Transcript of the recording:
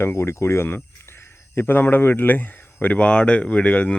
കൂടിക്കൂടി വന്നു. ഇപ്പോൾ നമ്മുടെ വീട്ടിൽ ഒരുപാട് വീടുകളിൽ.